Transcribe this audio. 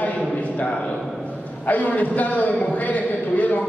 Hay un listado. Hay un listado de mujeres que tuvieron